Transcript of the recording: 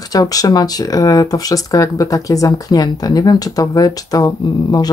Chciał trzymać to wszystko jakby takie zamknięte. Nie wiem, czy to wy, czy to może